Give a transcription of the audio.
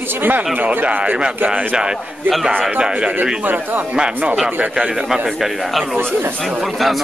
Ma no, dai, ma dai, dai, dai, dai, dai, Luigi. Ma no, ma per carità, ma per carità. Allora, l'importanza.